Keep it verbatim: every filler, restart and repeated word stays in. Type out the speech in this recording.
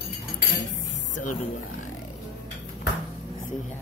And so do I. See how?